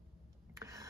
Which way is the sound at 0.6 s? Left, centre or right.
Centre.